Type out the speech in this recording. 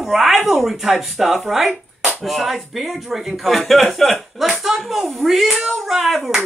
Rivalry type stuff, right? Besides beer drinking contest, let's talk about real rivalry.